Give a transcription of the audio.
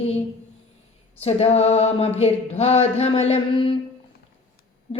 സ്വദാമഭിർധ്വാധമലം.